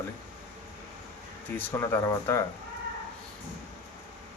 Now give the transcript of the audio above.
తీసుకున్న తర్వాత.